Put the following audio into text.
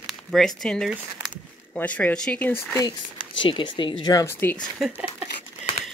Breast tenders. 1 tray of chicken sticks, drumsticks.